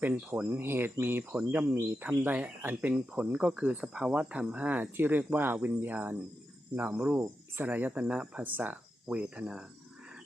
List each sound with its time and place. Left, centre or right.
0.0 s speech: right
3.4 s speech: centre